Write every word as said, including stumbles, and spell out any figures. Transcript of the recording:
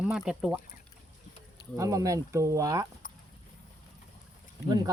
มาแต่ตัว มันบ่แม่นตัว มัน